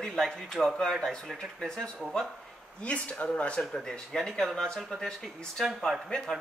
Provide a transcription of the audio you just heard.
Likely to occur at isolated places over east Arunachal Pradesh, यानी कि अरुणाचल प्रदेश के eastern part में।